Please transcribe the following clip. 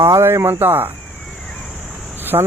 ఆలయం అంతా.